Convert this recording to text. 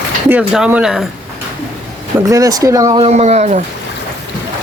Dear, tsaka muna ah. Magre-rescue lang ako ng mga ano.